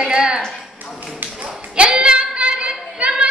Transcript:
ಎಲ್ಲ ಕಾರ್ಯಕ್ರಮ.